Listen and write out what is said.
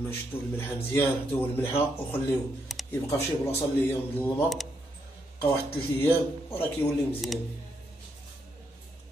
شدوا الملحة مزيان، حطوا الملحة وخليوه يبقى في شي بلاصة اللي هي مظلمة، بقى واحد 3 أيام وراه كيولي مزيان.